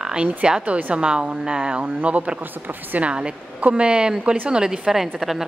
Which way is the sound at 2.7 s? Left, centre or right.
Right.